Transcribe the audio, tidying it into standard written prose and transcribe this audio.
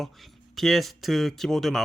피에스트 키보드.